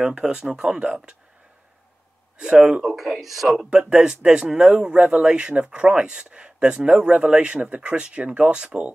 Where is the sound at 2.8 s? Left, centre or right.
Centre.